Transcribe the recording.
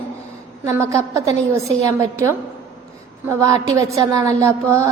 നമുക്കപ്പം തന്നെ യൂസ് ചെയ്യാൻ പറ്റും. നമ്മൾ വാട്ടി വെച്ചതാണല്ലോ, അപ്പോൾ.